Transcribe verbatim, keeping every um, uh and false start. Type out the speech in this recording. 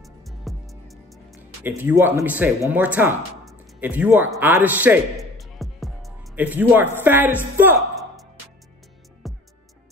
If you are, let me say it one more time. If you are out of shape, if you are fat as fuck,